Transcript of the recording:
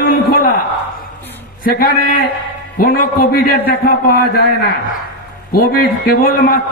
খোলা, সেখানে কোনো কোভিডের দেখা পাওয়া যায় না। কোভিড কেবলমাত্র।